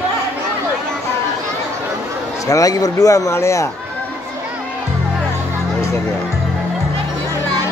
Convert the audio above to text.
Sekali lagi berdua sama Alea.